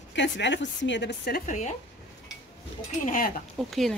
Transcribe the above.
كان 7600، دابا 6000 ريال. وكاين هذا. وكاين.